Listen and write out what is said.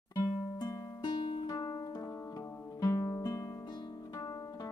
(no speech)